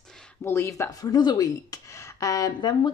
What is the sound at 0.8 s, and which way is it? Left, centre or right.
Speech, left.